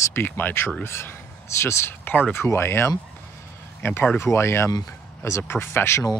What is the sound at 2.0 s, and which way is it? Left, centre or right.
Speech, left.